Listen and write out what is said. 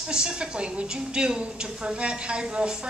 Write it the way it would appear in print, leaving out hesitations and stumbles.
Specifically would you do to prevent hydrofracking?